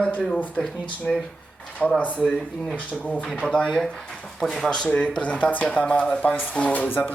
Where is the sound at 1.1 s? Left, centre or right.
Centre.